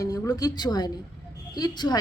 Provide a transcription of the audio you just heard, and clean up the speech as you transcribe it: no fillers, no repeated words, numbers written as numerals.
ওগুলো কিচ্ছু হয়নি, কিচ্ছু হয়নি।